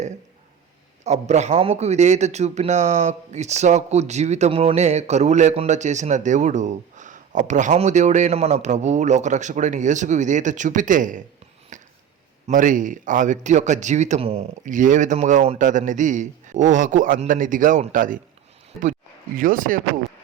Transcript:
అబ్రహాముకు విధేయత చూపిన ఇస్సాకు జీవితంలోనే కరువు లేకుండా చేసిన దేవుడు, అబ్రహాము దేవుడైన మన ప్రభువు లోకరక్షకుడైన యేసుకు విధేయత చూపితే మరి ఆ వ్యక్తి యొక్క జీవితము ఏ విధముగా ఉంటుందనేది ఊహకు అందనిదిగా ఉంటుంది. యోసేపు.